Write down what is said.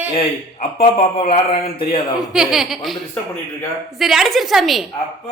ஏய், அப்பா பாப்பா விளையாடுறாங்கன்னு தெரியாதா உனக்கு? வந்து டிஸ்டர்ப் பண்ணிட்டு இருக்க. சரி, அடிச்சிரு சாமி. அப்பா.